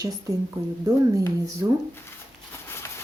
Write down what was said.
Частинкою донизу.